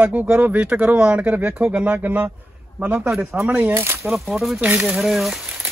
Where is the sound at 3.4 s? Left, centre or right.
Right.